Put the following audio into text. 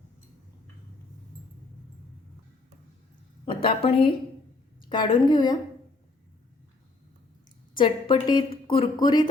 आता आपण ही काढून घेऊया. चटपटीत कुरकुरीत.